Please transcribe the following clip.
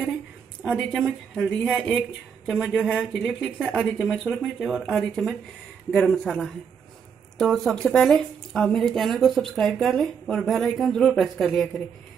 आधी चम्मच हल्दी है, 1 चम्मच जो है चिली फ्लेक्स है, आधी चम्मच सुरख मिर्च और आधी चम्मच गरम मसाला है। तो सबसे पहले आप मेरे चैनल को सब्सक्राइब कर लें और बेल आइकन ज़रूर प्रेस कर लिया करें।